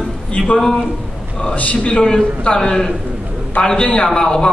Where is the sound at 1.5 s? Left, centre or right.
Left.